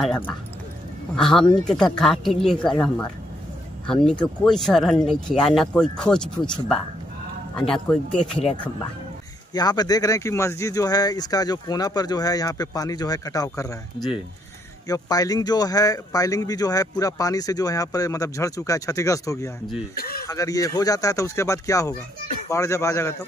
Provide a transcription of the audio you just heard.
बा। आ हमनी के त काट ले गल हमर, हमनी के कोई शरण नहीं थी, आ ना कोई खोज पूछ बा, आ ना कोई देख रेख बा। यहाँ पे देख रहे हैं कि मस्जिद जो है इसका जो कोना पर जो है यहाँ पे पानी जो है कटाव कर रहा है जी। ये पाइलिंग जो है, पाइलिंग भी जो है पूरा पानी से जो है यहाँ पर मतलब झड़ चुका है, क्षतिग्रस्त हो गया है जी। अगर ये हो जाता है तो उसके बाद क्या होगा, बाढ़ जब आ जाएगा तो?